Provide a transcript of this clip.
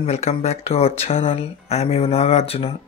Welcome back to our channel. I am your Nagarjuna.